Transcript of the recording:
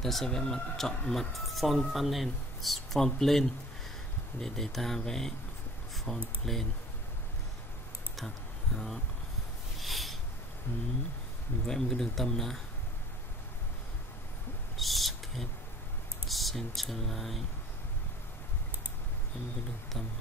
Ta sẽ vẽ mặt, chọn mặt front panel, front plane để ta vẽ front plane thẳng đó. Ừ. Mình vẽ một cái đường tâm đã, sketch center line, vẽ một cái đường tâm.